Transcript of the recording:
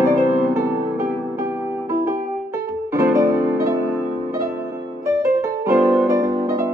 (no speech)